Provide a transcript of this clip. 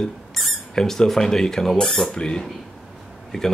Hamster find that he cannot walk properly. He cannot.